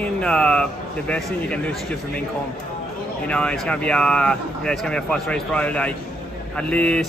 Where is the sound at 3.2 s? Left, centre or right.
Centre.